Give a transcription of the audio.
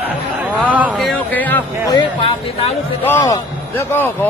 โอเคโอเคเอาโอ้ยฝากติดตามลูกศิษย์ ก็แล้วก็ขอ